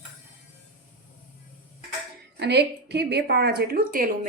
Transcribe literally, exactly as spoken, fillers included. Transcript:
અને એકથી બે પાવડા જેટલું તેલ ઉમેરી.